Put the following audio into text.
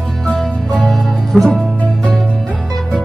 조종.